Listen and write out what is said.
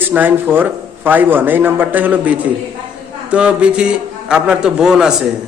9451, এই নাম্বারটাই হলো বিথির। তো বিথি, আপনার তো বোন আছে।